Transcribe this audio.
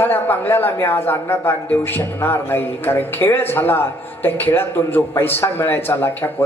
पांगळ्याला मी आज अन्नदान देऊ शकणार नाही, कारण खेळ झाला, त्या खेळातून जो पैसा मिळायचा लाख्या.